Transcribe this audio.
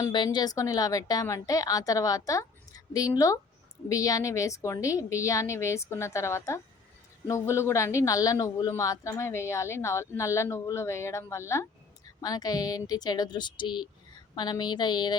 Bend చేసుకొని ఇలా పెట్టామంటే ఆ తర్వాత దీనిలో బియ్యాన్ని వేసుకోండి. బియ్యాన్ని వేసుకున్న తర్వాత నువ్వులు కూడా అండి, నల్ల నువ్వులు మాత్రమే వేయాలి. నల్ల నువ్వులు వేయడం వల్ల మనకి ఏంటి చెడు దృష్టి మన మీద ఏదైనా.